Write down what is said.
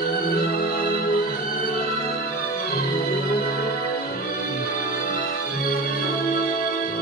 (no speech)